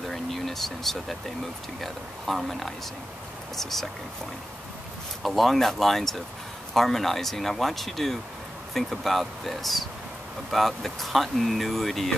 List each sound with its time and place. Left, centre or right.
0.1 s a sound: centre
1.8 s speech: centre
5.2 s speech: centre